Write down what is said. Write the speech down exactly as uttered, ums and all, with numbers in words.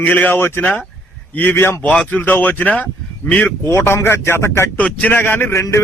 Single గా వచ్చినా, EVM బాక్సులతో వచ్చినా, మీరు కూటమిగా జత కట్టి వచ్చినా గానీ రెండు.